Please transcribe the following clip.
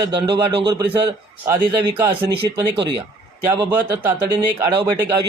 दंडोबा डोंगर परिसर आदीचा विकास निश्चितपणे करूया. त्याबाबत तातडीने एक आढावा बैठक आयोजित.